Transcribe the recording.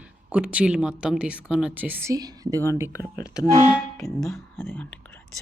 కుర్చీలు మొత్తం తీసుకొని వచ్చేసి ఇదిగోండి ఇక్కడ పెడుతున్నారు కింద. అదిగోండి ఇక్కడ.